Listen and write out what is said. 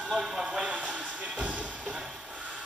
Load my weight onto his hips. Okay?